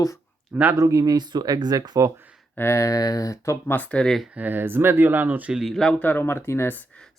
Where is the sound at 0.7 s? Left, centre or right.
Right.